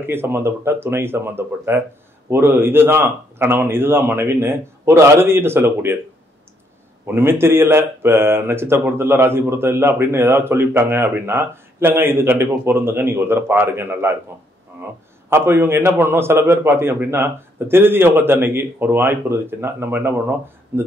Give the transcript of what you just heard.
சம்மந்தப்பட்ட துணை சம்மந்தப்பட்ட ஒரு இதுதான் கணவன் இதுதான் மனைவின்னு ஒரு அறுதியிட்டு சொல்லக்கூடியது. ஒன்றுமே தெரியலை, இப்போ நட்சத்திர பொறுத்த இல்லை, ராசி பொறுத்த இல்லை அப்படின்னு ஏதாவது சொல்லிவிட்டாங்க அப்படின்னா, இல்லைங்க இது கண்டிப்பாக பொருந்துங்க, நீங்கள் ஒரு தடவை பாருங்க நல்லா இருக்கும். அப்போ இவங்க என்ன பண்ணணும், சில பேர் பார்த்தீங்க அப்படின்னா இந்த திருதி யோகத்தன்னைக்கு ஒரு வாய்ப்பு இருந்துச்சுன்னா நம்ம என்ன பண்ணணும், இந்த